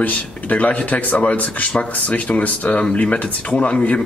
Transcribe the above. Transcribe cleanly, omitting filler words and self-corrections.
Der gleiche Text, aber als Geschmacksrichtung ist Limette Zitrone angegeben.